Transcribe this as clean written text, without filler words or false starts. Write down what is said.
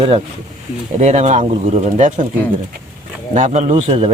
রাখছি, এটা আমার আঙ্গুল ঘুরবেন, দেখছেন কি করে না আপনার লুজ হয়ে যাবে।